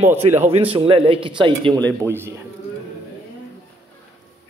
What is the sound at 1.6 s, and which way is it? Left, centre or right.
Speech, centre.